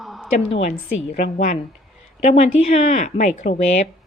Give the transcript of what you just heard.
จำนวน 4 รางวัล รางวัลที่ 5 ไมโครเวฟ